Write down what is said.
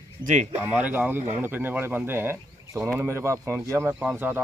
जी। हमारे गांव के घूमने फिरने वाले बंदे हैं, तो उन्होंने मेरे पास फोन किया। मैं 5-7।